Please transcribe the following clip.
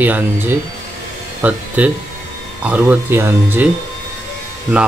5 10 65.